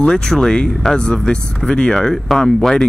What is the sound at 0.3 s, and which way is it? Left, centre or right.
Speech, centre.